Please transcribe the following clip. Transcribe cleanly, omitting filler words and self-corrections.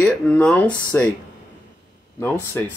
Não sei. Não sei.